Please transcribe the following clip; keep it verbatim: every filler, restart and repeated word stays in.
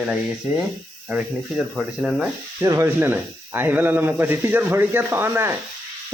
লাগি গৈছে। আৰু এইখিনি ফ্ৰিজত ভৰাই দিছিলে নাই? ফ্ৰিজত ভৰাই দিছিলে নাই? আহি পেলাই মোক কৈছে, ফ্ৰিজত ভৰি কিয় থোৱা নাই?